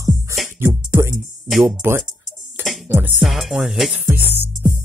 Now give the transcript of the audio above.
You putting your butt on the side on his face.